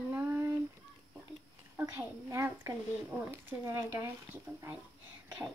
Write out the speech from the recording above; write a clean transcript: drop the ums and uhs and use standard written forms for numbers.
9, 40. Okay, now it's going to be in order so then I don't have to keep on writing. Okay.